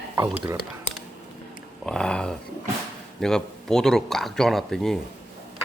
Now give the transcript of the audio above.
아우, 들었다. 와, 내가 보도를 꽉 조아놨더니.